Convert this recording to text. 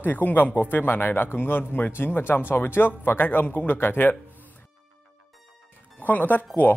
Thì khung gầm của phiên bản này đã cứng hơn 19% so với trước và cách âm cũng được cải thiện. Khoang nội thất của